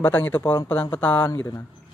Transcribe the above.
Batang itu porong petang-petang gitu nah.